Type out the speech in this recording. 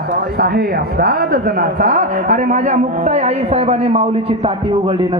आहे अपराध जनाचा. अरे माझ्या मुक्ताई आई साहेबांनी माऊलीची ताटी उघडली.